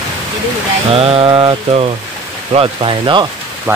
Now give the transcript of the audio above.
ຊິດື້ໃด โต รอดไปเนาะ.